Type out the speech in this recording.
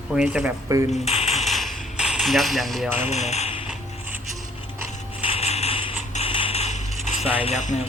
พวกนี้จะแบบปืน ยัดอย่างเดียวนะพวกนี้ สายยัดนะครับ